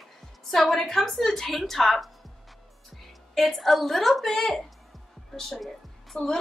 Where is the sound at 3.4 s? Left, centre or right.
Centre.